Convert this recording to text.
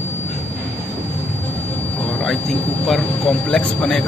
और I think ऊपर complex बनेगा।